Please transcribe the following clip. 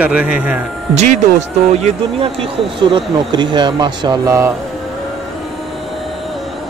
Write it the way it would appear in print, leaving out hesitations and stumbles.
कर रहे हैं। जी दोस्तों, ये दुनिया की खूबसूरत नौकरी है माशाअल्लाह।